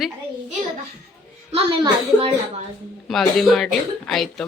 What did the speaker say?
Mummy ಮಾಲ್ದಿ ಮಾಡ್ಲ. ಮಾಲ್ದಿ ಮಾಡಲಿ, ಆಯ್ತು.